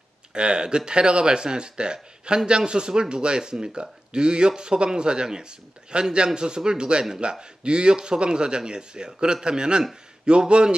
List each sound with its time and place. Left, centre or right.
0.3 s speech: right